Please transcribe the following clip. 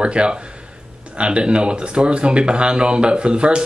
Work out. I didn't know what the story was going to be behind them, but for the first